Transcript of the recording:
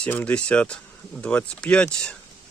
7025.